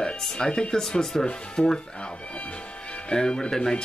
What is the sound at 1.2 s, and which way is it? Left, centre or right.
Speech, left.